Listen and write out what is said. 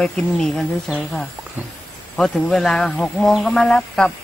ไปกินหมี่กันเฉยๆค่ะ พอถึงเวลา6 โมงก็มารับกลับ